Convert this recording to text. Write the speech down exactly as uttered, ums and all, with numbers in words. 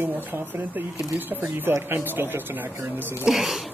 More confident that you can do stuff, or do you feel like I'm still just an actor and this is all?